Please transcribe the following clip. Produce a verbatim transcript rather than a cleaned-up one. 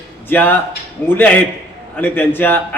ज्या मुली आहेत आणि त्यांच्या.